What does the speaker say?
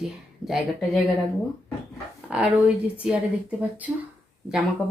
জায়গাটা জায়গা রাখবো। আর ওই যে চেয়ারে দেখতে পাচ্ছ জামা কাপড়।